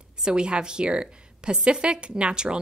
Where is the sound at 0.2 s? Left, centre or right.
Right.